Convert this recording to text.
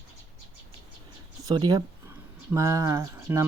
สวัสดีครับ มานำ